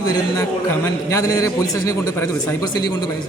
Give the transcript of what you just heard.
വരുന്ന കമൻറ്റ് ഞാൻ അതിനെതിരെ പോലീസ് സ്റ്റേഷനിൽ കൊണ്ട് പരാതി കൊടുത്തു, സൈബർ സെല്ലിൽ കൊണ്ട്.